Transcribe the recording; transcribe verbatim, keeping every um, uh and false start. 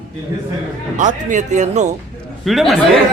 ಆತ್ಮೀಯತೆಯನ್ನು. Video ಮಾಡಿ.